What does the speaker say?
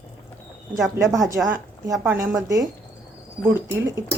म्हणजे आपल्या भाज्या ह्या पाण्यामध्ये बुडतील इतके.